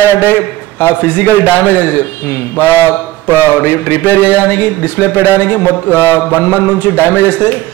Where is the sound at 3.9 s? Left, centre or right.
Left.